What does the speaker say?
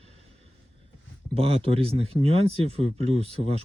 Багато різних нюансів, плюс ваш.